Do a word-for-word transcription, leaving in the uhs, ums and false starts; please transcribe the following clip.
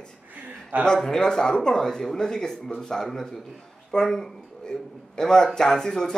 એમાં ઘણી વાર સારું પણ હોય છે, એવું નથી કે બધું સારું નથી હોતું, પણ એમાં ચાન્સીસ ઓછા.